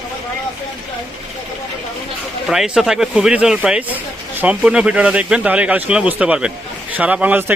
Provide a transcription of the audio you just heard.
প্রাইসটা থাকবে খুবই রিজনেবল প্রাইস। সম্পূর্ণ ভিডিওটা দেখবেন, তাহলে এই কালেকশনগুলো বুঝতে পারবেন। সারা বাংলাদেশ থেকে।